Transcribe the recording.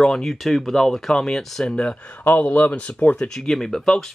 On YouTube with all the comments and all the love and support that you give me. But folks,